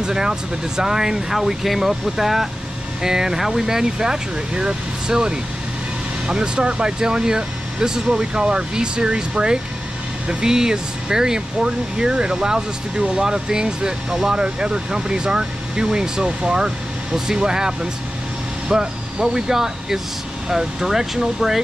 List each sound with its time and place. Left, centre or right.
0.0 s speech: centre